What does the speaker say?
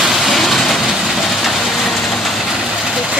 দেখতে।